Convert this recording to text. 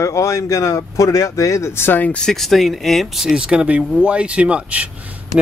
I'm going to put it out there that saying 16 amps is going to be way too much.